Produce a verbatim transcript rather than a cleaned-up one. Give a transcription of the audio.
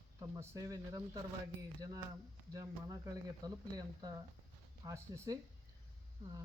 ತಮ್ಮ ಸೇವೆ ನಿರಂತರವಾಗಿ ಜನ ಜ ಮನಗಳಿಗೆ ತಲುಪಲಿ ಅಂತ ಆಶಿಸಿ.